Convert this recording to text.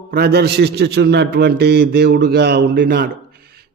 ప్రదర్శించుచున్నటువంటి దేవుడుగా ఉండినాడు.